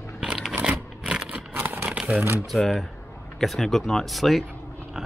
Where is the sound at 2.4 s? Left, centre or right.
Centre.